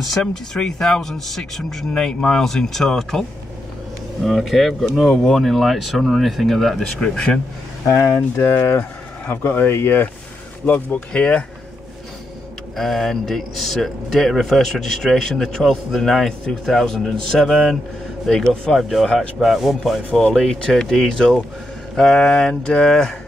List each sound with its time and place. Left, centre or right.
0.3 s speech: centre
9.3 s speech: left
10.6 s speech: centre
12.7 s speech: centre
20.1 s speech: centre